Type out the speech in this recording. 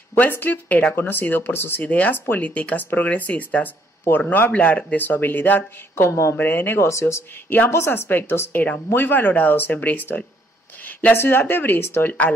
Westcliff era conocido por sus ideas políticas progresistas, por no hablar de su habilidad como hombre de negocios, y ambos aspectos eran muy valorados en Bristol. La ciudad de Bristol, a